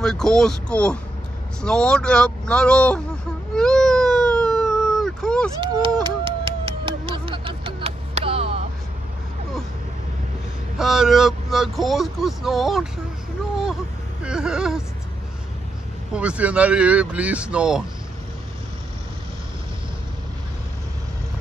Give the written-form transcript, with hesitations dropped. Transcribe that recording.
Med Costco. Snart öppnar de. Costco. Costco, Costco, Costco. Här öppnar Costco snart. Snart i höst. Får vi se när det blir snart.